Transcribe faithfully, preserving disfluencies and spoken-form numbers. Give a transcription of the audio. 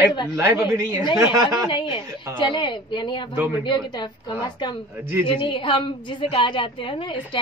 Live अभी नहीं है। नहीं है, अभी नहीं है। चले, यानी अब हम वीडियो की तरफ कम से कम, जी जी यानी हम जिसे कहा जाते हैं ना।